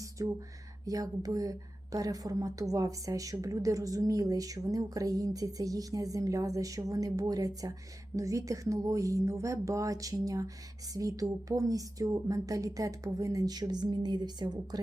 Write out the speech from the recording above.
Якби переформатувався, щоб люди розуміли, що вони українці, це їхня земля, за що вони борються, нові технології, нове бачення світу, повністю менталітет повинен, щоб змінився в Україні.